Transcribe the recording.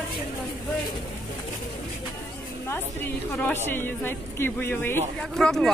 Настрій хороший, знаєте, такий бойовий. Пробне.